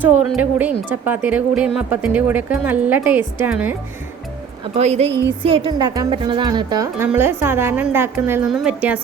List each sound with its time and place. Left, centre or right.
0.0 s speech: centre
4.7 s a woman's voice: right; by 9.0 s centre